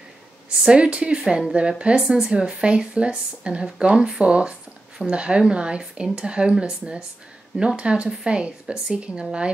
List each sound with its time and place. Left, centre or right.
0.7 s speech: centre